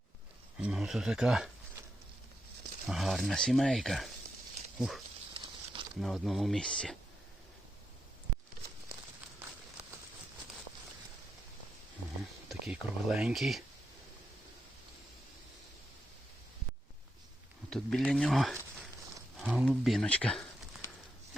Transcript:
Ну, то така гарна сімейка. Ух, на одному місці. Такий кругленький. Тут біля нього голубіночка.